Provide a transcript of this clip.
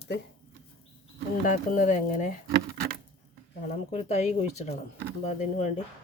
ഉണ്ടാക്കുന്നത് എങ്ങനെ? നമുക്കൊരു തൈ കുഴിച്ചിടണം. അപ്പോൾ അതിന് വേണ്ടി.